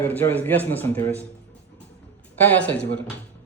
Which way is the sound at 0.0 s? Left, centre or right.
Centre.